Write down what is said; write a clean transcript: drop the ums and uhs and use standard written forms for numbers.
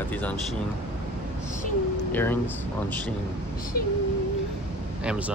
Got these on Shein. Shein. Earrings on Shein. Shein. Amazon.